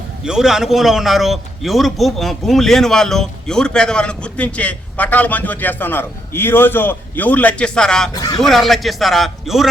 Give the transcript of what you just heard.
ఎవరు అనుభవంలో ఉన్నారో, ఎవరు భూమి లేని వాళ్ళు, ఎవరు పేదవాళ్ళని గుర్తించి పట్టాలు మంజూరు చేస్తున్నారు. ఈ రోజు ఎవరు లచ్చిస్తారా, ఎవరు అరలచ్చిస్తారా, ఎవరు